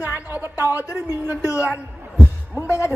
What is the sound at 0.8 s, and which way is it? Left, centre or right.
Speech, left.